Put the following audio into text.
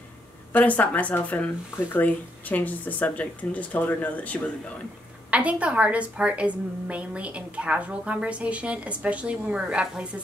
But I stopped myself and quickly changed the subject and just told her no, that she wasn't going. I think the hardest part is mainly in casual conversation, especially when we're at places.